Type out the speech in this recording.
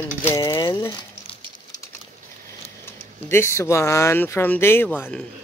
And then, this one from Day One.